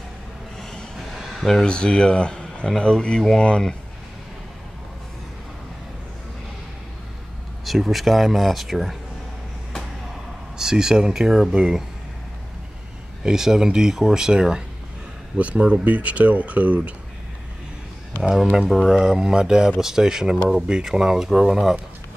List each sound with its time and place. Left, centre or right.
0.6 s a sound: centre
1.7 s speech: centre
7.6 s speech: centre
10.6 s speech: centre
13.2 s speech: centre
15.3 s speech: right
18.3 s speech: centre